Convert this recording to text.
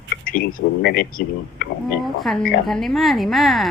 ทิ้งศูนย์ไม่ได้กิน อ๋อ คันได้มานี่มา